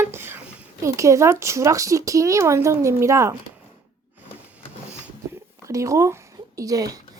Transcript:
이렇게 해서 쥬라기 킹이 완성됩니다. 그리고 이제.